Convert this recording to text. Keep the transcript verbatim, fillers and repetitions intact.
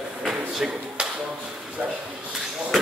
Cinco.